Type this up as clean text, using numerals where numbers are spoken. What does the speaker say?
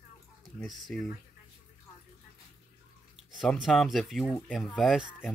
Let me see. Sometimes if you invest in